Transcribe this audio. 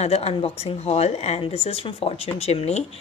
Another unboxing haul, and this is from Fortune Chimney.